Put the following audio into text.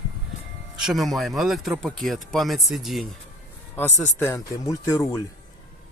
Що ми маємо? Електропакет, пам'ять сидінь, асистенти, мультируль.